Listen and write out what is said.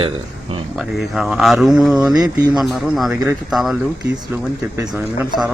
మరి ఆ రూముని తీయమన్నారు. నా దగ్గర అయితే తాళాలు లేవు, కీస్ లేవు అని చెప్పేసాం. ఎందుకంటే సార్.